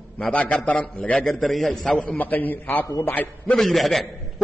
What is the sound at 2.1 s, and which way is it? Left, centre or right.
A man's voice, left.